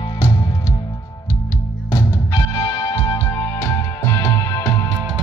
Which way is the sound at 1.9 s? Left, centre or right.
Left.